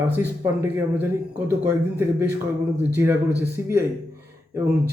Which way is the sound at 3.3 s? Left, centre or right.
Centre.